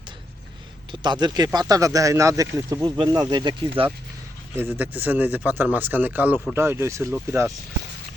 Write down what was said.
তো তাদেরকে পাতাটা দেখায় না দেখলে তো বুঝবেন না যে এটা কি জাত। এই যে দেখতেছেন, এই যে পাতার মাঝখানে কালো ফোঁটা, এটা হচ্ছে লতিরাজ।